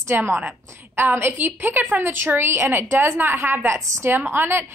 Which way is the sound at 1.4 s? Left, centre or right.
Right.